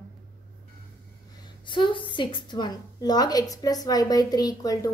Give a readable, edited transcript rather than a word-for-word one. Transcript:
So sixth one, log x plus y by 3 equal to.